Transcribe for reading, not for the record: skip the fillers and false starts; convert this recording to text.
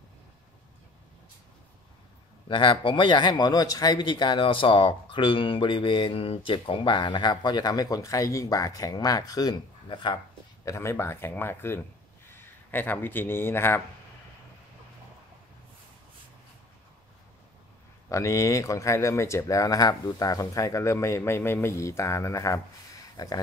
นะครับผมไม่อยากให้หมอนวดใช้วิธีการเอาศอกคลึงบริเวณเจ็บของบ่านะครับเพราะจะทำให้คนไข้ยิ่งบ่าแข็งมากขึ้นนะครับจะทำให้บ่าแข็งมากขึ้น ให้ทำวิธีนี้นะครับ ตอนนี้คนไข้เริ่มไม่เจ็บแล้วนะครับดูตาคนไข้ก็เริ่มไม่หยีตาแล้วนะครับ อาการ